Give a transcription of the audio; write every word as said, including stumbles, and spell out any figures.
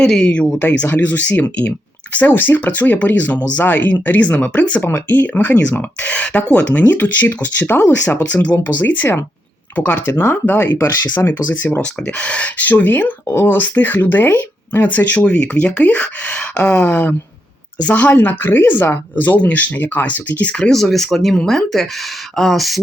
Та й взагалі з усім. І все у всіх працює по-різному, за різними принципами і механізмами. Так от, мені тут чітко считалося по цим двом позиціям, по карті дна, да, і перші самі позиції в розкладі, що він о, з тих людей, цей чоловік, в яких е, загальна криза зовнішня якась, от якісь кризові складні моменти, е,